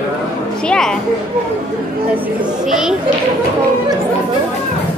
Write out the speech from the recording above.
So yeah, as you can see,